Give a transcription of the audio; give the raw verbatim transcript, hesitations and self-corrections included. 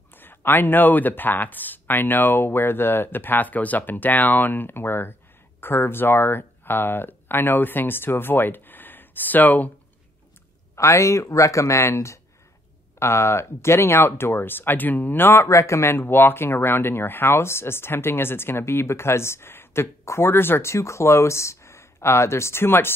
I know the paths. I know where the, the path goes up and down, where curves are. Uh, I know things to avoid. So I recommend uh, getting outdoors. I do not recommend walking around in your house, as tempting as it's gonna be, because the quarters are too close. Uh, there's too much